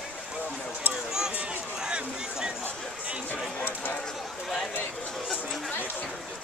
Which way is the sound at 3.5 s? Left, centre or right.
Left.